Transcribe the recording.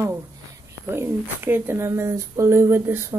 Going straight and I'm fully with this one.